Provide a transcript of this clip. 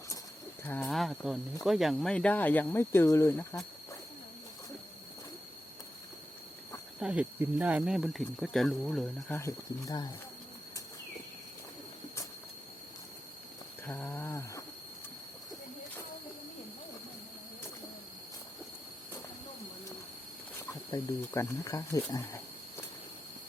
ค่ะ ตอนนี้ก็ยังไม่ได้ยังไม่เจอเลยนะคะ ถ้าเห็ดกินได้แม่บุญถิ่นก็จะรู้เลยนะคะ เห็ดกินได้ ค่ะ ไปดูกันนะคะ เห็ดอะไร